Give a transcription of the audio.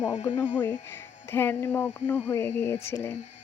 মগ্ন হয়ে ধ্যানমগ্ন হয়ে গিয়েছিলেন।